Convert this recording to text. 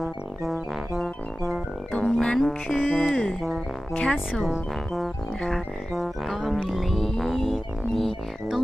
ตรงนั้นคือ Castle นะคะ ก็มี lake นี่ตรง